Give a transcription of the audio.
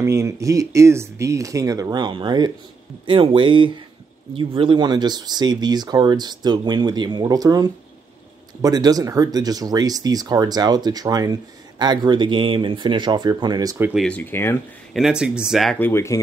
I mean, he is the king of the realm, right? In a way, you really want to just save these cards to win with the Immortal Throne, but it doesn't hurt to just race these cards out to try and aggro the game and finish off your opponent as quickly as you can. And that's exactly what King